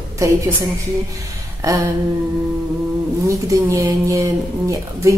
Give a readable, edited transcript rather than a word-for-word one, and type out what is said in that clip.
Tej piosenki nigdy nie.